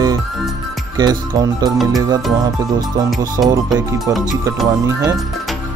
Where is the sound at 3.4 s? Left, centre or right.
Centre.